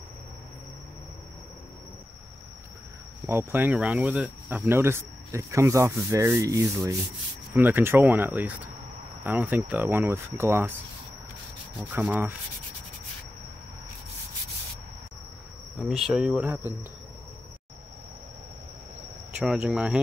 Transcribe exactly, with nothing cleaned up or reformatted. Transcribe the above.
While playing around with it, I've noticed it comes off very easily, from the control one at least. I don't think the one with gloss will come off. Let me show you what happened. Charging my hand.